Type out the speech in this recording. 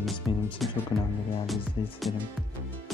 Benim için çok önemli değerli izleyicilerim.